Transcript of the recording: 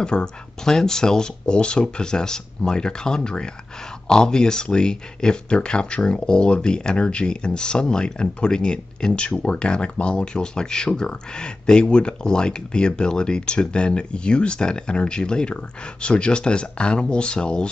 However, plant cells also possess mitochondria. Obviously, if they're capturing all of the energy in sunlight and putting it into organic molecules like sugar, they would like the ability to then use that energy later. So just as animal cells